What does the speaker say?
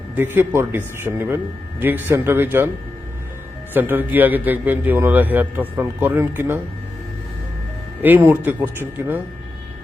দেখে পর ডিসিশন নেবেন। যে সেন্টারে যান, সেন্টারে গিয়ে আগে দেখবেন যে ওনারা হেয়ার ট্রান্সপ্লান্ট করেন কিনা, এই মুহূর্তে করছেন কিনা।